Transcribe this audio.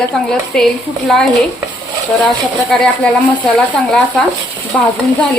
चांगलं तेल सुटलं आहे. तर अशा प्रकारे आपल्याला मसाला चांगला असा भाजून झाले.